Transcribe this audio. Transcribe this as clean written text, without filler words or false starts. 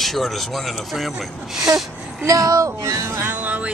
Shortest one in the family. No. No, I'll always.